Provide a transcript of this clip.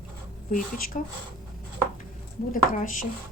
Випічка буде краще.